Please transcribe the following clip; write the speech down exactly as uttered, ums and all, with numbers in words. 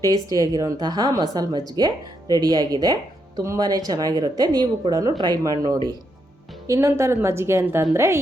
ಟೇಸ್ಟಿಯಾಗಿರುವಂತಹ ಮಸಾಲೆ ಮಜ್ಜಿಗೆ ರೆಡಿಯಾಗಿದೆ. ತುಂಬಾ ಚೆನ್ನಾಗಿರುತ್ತೆ. ನೀವು ಕೂಡ ಟ್ರೈ ಮಾಡಿ ನೋಡಿ. ಇನ್ನೊಂದು ಥರದ ಮಜ್ಜಿಗೆ ಅಂತಂದರೆ.